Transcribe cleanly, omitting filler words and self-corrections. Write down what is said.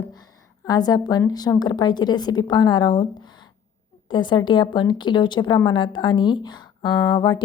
आज आपण शंकरपाळीची रेसिपी पाहणार आहोत. त्यासाठी आपण किलोच्या प्रमाणात आणि वाटी.